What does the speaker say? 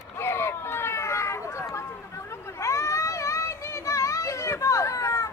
Hey, hey, Nina, hey, Nina!